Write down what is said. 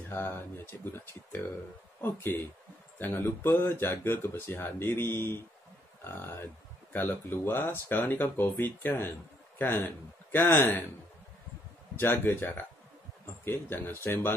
Yang cikgu nak cerita. Okey, jangan lupa jaga kebersihan diri. Kalau keluar, sekarang ni kan COVID kan? Kan? Kan? Jaga jarak. Okey, jangan sembang.